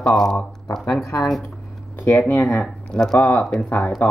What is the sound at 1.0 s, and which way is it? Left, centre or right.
Speech, left.